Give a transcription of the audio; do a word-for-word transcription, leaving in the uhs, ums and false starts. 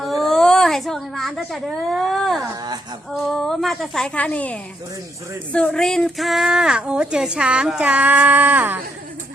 โอ้ให้โชคให้หมานเด้อจ้าเด้อ โอ้มาแต่สายคะนี่ สุรินทร์สุรินทร์ สุรินทร์ค่ะ โอ้เจอช้างจ้า